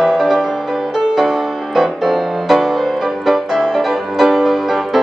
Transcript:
(no speech)